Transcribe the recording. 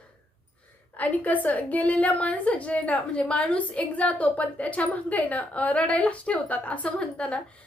आणि कसं गेलेल्या माणसाचे ना, म्हणजे माणूस एक जातो पण त्याच्या मागे ना रडायलाच ठेवतात असं म्हणताना.